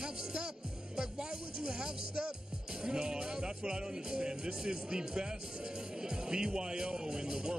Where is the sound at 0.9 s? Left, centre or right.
Centre.